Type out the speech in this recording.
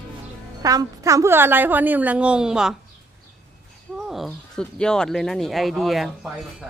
ทำเพื่ออะไรพ่อนิ่มละงงบ่ โอ้สุดยอดเลยนะนี่ไอเดีย ไฟมาใส่